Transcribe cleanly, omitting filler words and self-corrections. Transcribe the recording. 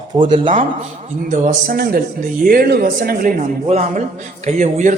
போதெல்லாம் இந்த வசனங்கள், இந்த 7 வசனங்களை நான் ஓதாமல் கையை.